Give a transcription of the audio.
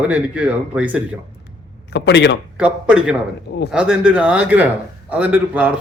അവൻ പ്രൈസ് അടിക്കണം, കപ്പടിക്കണം, കപ്പടിക്കണം അവന്. അതെന്റെ ഒരു ആഗ്രഹമാണ്, അതെന്റെ ഒരു പ്രാർത്ഥന.